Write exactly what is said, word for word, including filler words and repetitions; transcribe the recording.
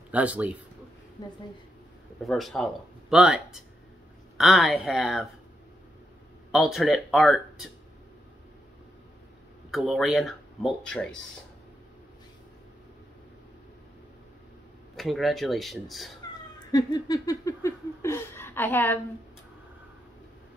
Nuzleaf. Nuzleaf. Reverse holo. But I have alternate art Galarian Moltres. Congratulations. I have.